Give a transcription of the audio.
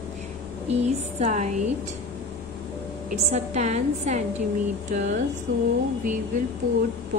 Each side it's a 10 centimeter, so we will put